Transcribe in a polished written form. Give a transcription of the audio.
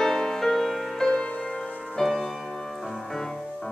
(no speech)